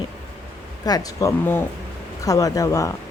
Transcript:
কাজকর্ম, খাওয়া দাওয়া।